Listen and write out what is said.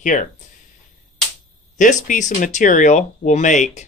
Here. This piece of material will make